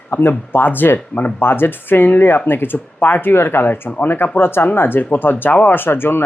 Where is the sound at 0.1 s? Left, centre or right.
Left.